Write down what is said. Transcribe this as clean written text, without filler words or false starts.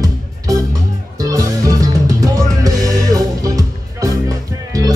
Oh Leo.